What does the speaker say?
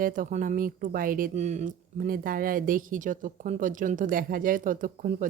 তখন আমি একটু বাইরে মানে দাঁড়ায় দেখি, যতক্ষণ পর্যন্ত দেখা যায় ততক্ষণ।